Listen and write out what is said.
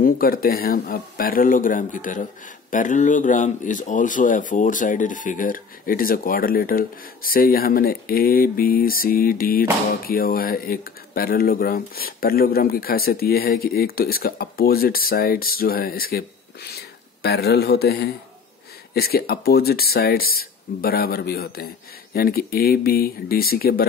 Move करते हैं हम अब पैरेललोग्राम की तरफ। Parallelogram is also a four sided figure, it is a quadrilateral. से यहाँ मैंने A B C D draw किया हुआ है एक पैरेललोग्राम। पैरेललोग्राम की खासियत यह है कि एक तो इसका अपोजिट साइड्स जो है इसके पैरेलल होते हैं, इसके अपोजिट साइड्स बराबर भी होते हैं, यानी कि A B D C के बराबर।